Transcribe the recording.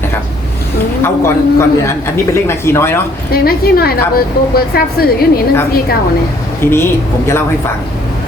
นะครับ เอาก่อนอื่นอันนี้เป็นเลขนาคีน้อยเนาะ เลขนาคีน้อยเราเบิกตัวเบิกทราบสื่ออยู่นี่149เนี่ย ทีนี้ผมจะเล่าให้ฟัง